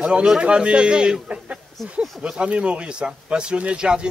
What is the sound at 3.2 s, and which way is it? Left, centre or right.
Speech, right.